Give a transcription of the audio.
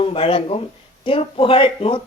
வழங்கும் திருப்புகழ்.